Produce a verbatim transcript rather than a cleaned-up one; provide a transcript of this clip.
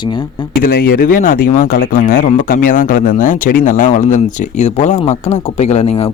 இதில் எருவே நான் அதிகமாக கலக்கலைங்க, ரொம்ப கம்மியாக தான் கலந்துருந்தேன். செடி நல்லா வளர்ந்துருந்துச்சு. இது போல் மக்கின குப்பைகளை நீங்கள்.